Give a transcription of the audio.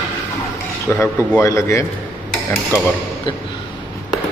So I have to boil again and cover. Okay.